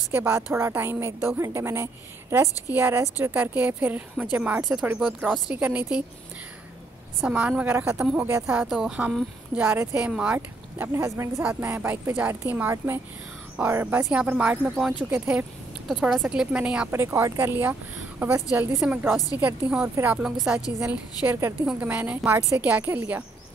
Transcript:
उसके बाद थोड़ा टाइम 1-2 घंटे मैंने रेस्ट किया। रेस्ट करके फिर मुझे मार्ट से थोड़ी बहुत ग्रॉसरी करनी थी, सामान वगैरह ख़त्म हो गया था, तो हम जा रहे थे मार्ट अपने हस्बैंड के साथ। मैं बाइक पे जा रही थी मार्ट में और बस यहाँ पर मार्ट में पहुँच चुके थे, तो थोड़ा सा क्लिप मैंने यहाँ पर रिकॉर्ड कर लिया और बस जल्दी से मैं ग्रॉसरी करती हूँ और फिर आप लोगों के साथ चीज़ें शेयर करती हूँ कि मैंने मार्ट से क्या क्या लिया।